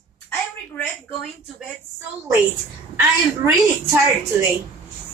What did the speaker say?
I regret going to bed so late. I'm really tired today.